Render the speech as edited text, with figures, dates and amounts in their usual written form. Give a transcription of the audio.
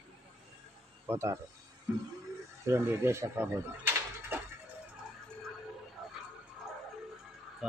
పోతారు. చూడండి, ఇదే షఫా హోటల్.